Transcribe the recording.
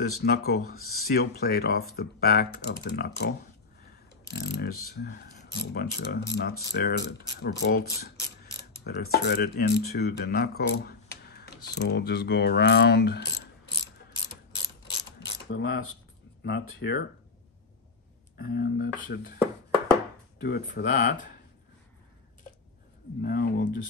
This knuckle seal plate off the back of the knuckle, and there's a whole bunch of nuts there or bolts that are threaded into the knuckle. So we'll just go around the last nut here, and that should do it for that. Now we'll just